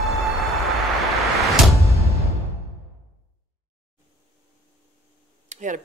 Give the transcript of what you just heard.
I got a